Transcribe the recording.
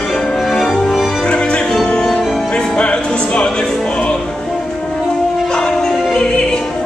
Remettez-vous et faites un effort. Pardonnez.